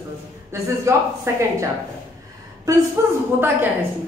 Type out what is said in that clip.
This is your second chapter. Principles होता क्या है?